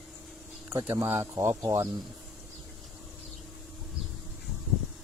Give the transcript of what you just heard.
ก็จะมาขอพร